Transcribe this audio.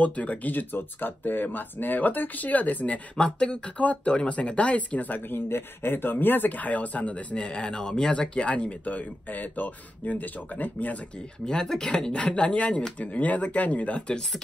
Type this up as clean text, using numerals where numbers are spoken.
というか技術を使ってますね。私はですね、全く関わっておりませんが、大好きな作品で、宮崎駿さんのですね、宮崎アニメという、言うんでしょうかね。宮崎アニメ、何アニメっていうの？宮崎アニメだってる。好き。